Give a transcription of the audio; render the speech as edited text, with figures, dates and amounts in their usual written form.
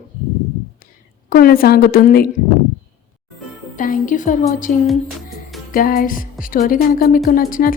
కొనసాగుతుంది. Thank you for watching, guys. Story కనుక మీకు నచ్చినట్లయితే.